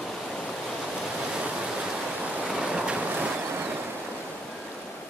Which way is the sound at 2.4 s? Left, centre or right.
Centre.